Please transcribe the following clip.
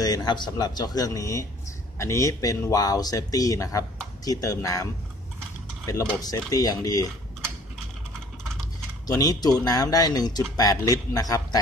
เลยนะครับสำหรับเจ้าเครื่องนี้ อันนี้เป็นวาล์ว safety นะครับ ที่เติมน้ำ เป็นระบบ safety อย่างดี ตัวนี้จุน้ำได้ 1.8 ลิตรนะครับแต่